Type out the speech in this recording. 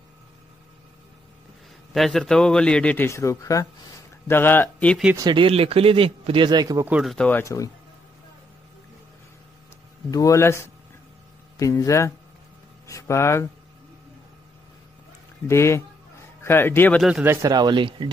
دا چې درته وویل، ایډیټ یې شروع کړه. دغه FF چې ډېر لیکلي دي، په دې ځای کې به کوډ ورته واچوئ، 12 5 6 D. ښه، D به دلته داسې راولئ.